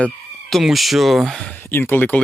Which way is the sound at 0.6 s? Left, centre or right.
Centre.